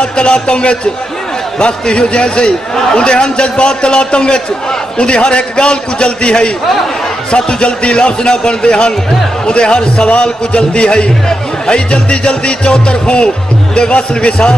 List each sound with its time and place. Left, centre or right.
0.0 s a man's voice: left
11.9 s a man's voice: left